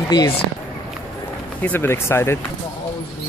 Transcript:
These. He's a bit excited.